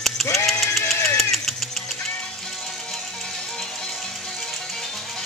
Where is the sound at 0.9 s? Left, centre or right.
Left.